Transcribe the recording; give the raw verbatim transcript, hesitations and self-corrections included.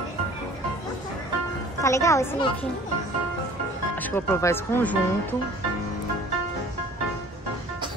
Tá legal esse look. Acho que vou provar esse conjunto.